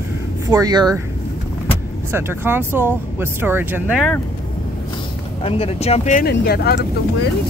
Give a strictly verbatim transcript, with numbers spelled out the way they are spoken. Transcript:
for your center console with storage in there. I'm gonna jump in and get out of the wind.